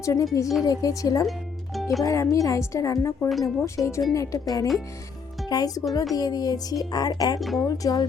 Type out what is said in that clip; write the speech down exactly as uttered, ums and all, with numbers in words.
জন্য ভিজিয়ে রেখেছিলাম। এবার আমি রাইসটা রান্না করে নেব, সেই জন্য একটা প্যানে রাইসগুলো দিয়ে দিয়েছি আর এক বোল জল।